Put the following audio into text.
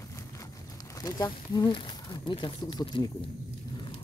みーちゃん、みーちゃんすぐそっちに行くね。